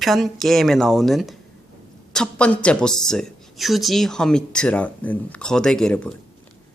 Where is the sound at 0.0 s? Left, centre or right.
Centre.